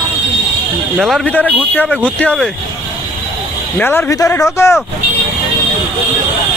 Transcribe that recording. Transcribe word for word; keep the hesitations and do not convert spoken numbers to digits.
মেলার ভিতরে ঘুরতে হবে, ঘুরতে হবে, মেলার ভিতরে ঢোকো।